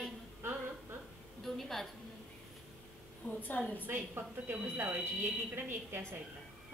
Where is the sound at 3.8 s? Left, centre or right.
Right.